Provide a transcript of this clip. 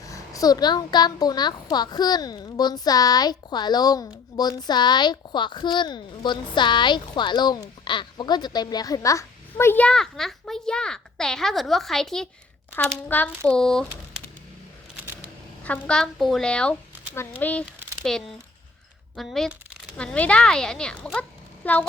สูตรก้ามปูนะ ขวาขึ้น บนซ้าย ขวาลง บนซ้าย ขวาขึ้น บนซ้าย ขวาลง อ่ะ มันก็จะเต็มแล้วเห็นปะไม่ยากนะ ไม่ยาก แต่ถ้าเกิดว่าใครที่ทำก้ามปูแล้ว มันไม่เป็น มันไม่ได้อะเนี่ย มันก็เราก็